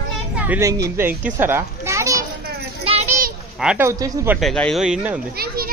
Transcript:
వీళ్ళు ఇంత ఎక్కిస్తారా? ఆటో వచ్చేసింది పట్టే, ఇగో ఇన్నే ఉంది.